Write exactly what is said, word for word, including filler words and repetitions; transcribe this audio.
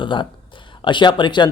जातात. अशा परीक्षां.